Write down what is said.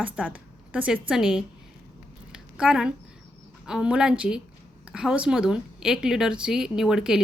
असतात. तसेच चणे, कारण मुलांची हाऊसमधून एक लीडरची निवड केली.